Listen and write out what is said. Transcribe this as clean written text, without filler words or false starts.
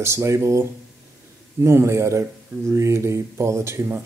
This label. Normally I don't really bother too much.